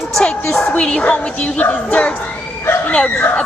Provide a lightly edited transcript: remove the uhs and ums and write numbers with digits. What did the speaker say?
Take this sweetie home with you. He deserves, you know, a